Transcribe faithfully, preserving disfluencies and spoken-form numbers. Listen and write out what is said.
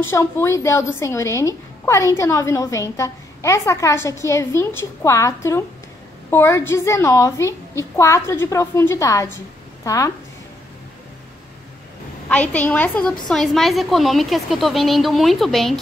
O shampoo Idel do Senhor N, quarenta e nove reais e noventa centavos. Essa caixa aqui é vinte e quatro por dezenove e quatro de profundidade, tá? Aí tenho essas opções mais econômicas que eu tô vendendo muito bem.